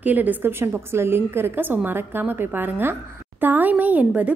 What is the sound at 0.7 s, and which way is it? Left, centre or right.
A woman's voice, right.